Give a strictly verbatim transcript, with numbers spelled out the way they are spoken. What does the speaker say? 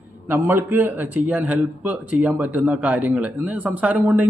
നമ്മൾക്ക് ചെയ്യാൻ ഹെൽപ്പ് ചെയ്യാൻ പറ്റുന്ന കാര്യങ്ങൾ എന്ന് സംസാരം കൊണ്ട്.